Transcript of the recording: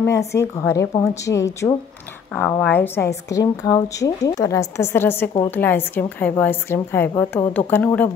ଆମେ ଆସି ଘରେ ପହଞ୍ଚି ଯାଇଛୁ ଆଉ ଆୟୁଷ ଆଇସ୍କ୍ରିମ୍ ଖାଉଛି। ତ ରାସ୍ତା ସାରା ସେ କହୁଥିଲା ଆଇସ୍କ୍ରିମ୍ ଖାଇବ, ଆଇସ୍କ୍ରିମ୍ ଖାଇବ। ତ ଦୋକାନ ଗୁଡ଼ା।